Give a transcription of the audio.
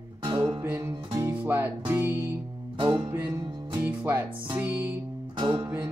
Open, B flat, B, open, B flat, C, open.